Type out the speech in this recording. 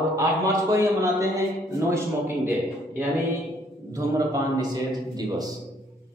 8 मार्च को ही हम मनाते हैं no smoking day, यानी धूम्रपान निषेध दिवस।